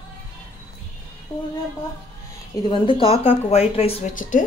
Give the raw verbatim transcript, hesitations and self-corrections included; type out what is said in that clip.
இது வந்து காக்காக்கு ஒயிட் ரைஸ் வச்சுட்டு.